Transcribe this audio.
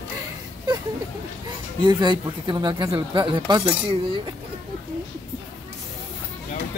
Y dice, ay, ¿por qué que no me alcanza el espacio aquí?